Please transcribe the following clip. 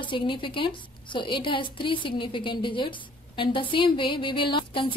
Significants. So it has 3 significant digits. And the same way we will not consider